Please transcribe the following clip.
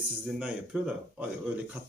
Sessizliğinden yapıyor da öyle kat.